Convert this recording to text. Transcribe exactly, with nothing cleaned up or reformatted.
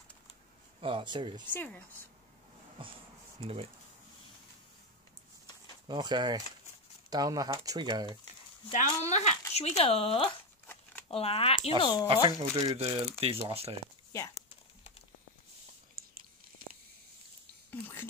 Oh, Sirius. Sirius. Oh, knew it. Okay. Down the hatch we go. Down the hatch we go. Like, you know. I, I think we'll do the these last two. Yeah. We could